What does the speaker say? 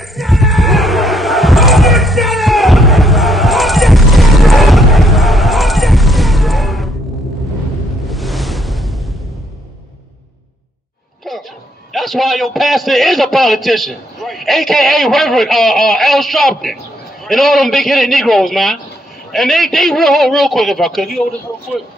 That's why your pastor is a politician, AKA Reverend Al Sharpton, and all them big-headed Negroes, man. And they real quick if I could. You hold this real quick.